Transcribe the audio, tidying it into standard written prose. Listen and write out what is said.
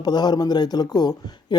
16 మంది రైతులకు.